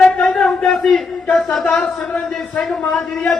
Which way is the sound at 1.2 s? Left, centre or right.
Left.